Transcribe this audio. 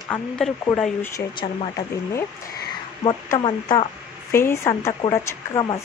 అందరూ కూడా యూజ్ చేయొచ్చు అనమాట దీన్ని. మొత్తం అంతా ఫేస్ అంతా కూడా చక్కగా.